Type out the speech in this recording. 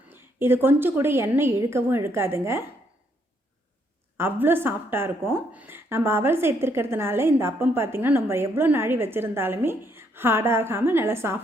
இது கொஞ்சம் கூட எண்ணெய் இழுக்கவும் இழுக்காதுங்க, அவ்வளோ சாஃப்டாக இருக்கும். நம்ம அவல் சேர்த்துருக்கிறதுனால இந்த அப்பம் பார்த்திங்கன்னா நம்ம எவ்வளோ நாழி வச்சுருந்தாலுமே ஹார்டாகாமல் நல்லா சாஃப்ட்.